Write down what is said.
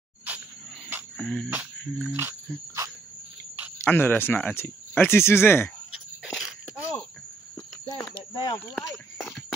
I know that's not Auntie. Auntie Suzanne. Oh, damn, that damn light.